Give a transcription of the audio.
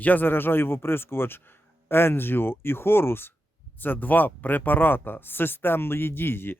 Я заряджаю в оприскувач Енжіо і Хорус. Це два препарата системної дії.